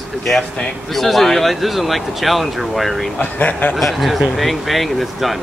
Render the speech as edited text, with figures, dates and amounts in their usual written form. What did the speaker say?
Gas tank, fuel line. This isn't like the Challenger wiring. This is just bang, bang, and it's done.